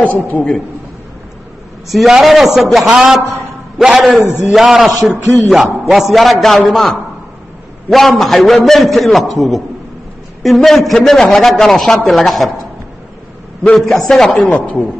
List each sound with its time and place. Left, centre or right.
0.1 s a man's voice: left
1.9 s a man's voice: centre
13.7 s a man's voice: centre
14.4 s a woman's voice: centre